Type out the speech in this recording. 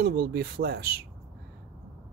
Will be flesh.